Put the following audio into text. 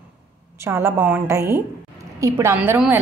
చాలా బాగుంటాయి. ఇప్పుడు అందరం.